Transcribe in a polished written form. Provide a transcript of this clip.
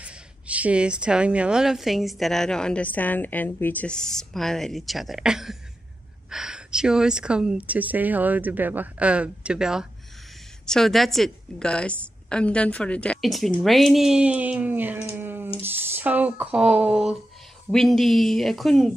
She's telling me a lot of things that I don't understand, and we just smile at each other. She always come to say hello to Bella. So that's it, guys. I'm done for the day. It's been raining and so cold, windy. I couldn't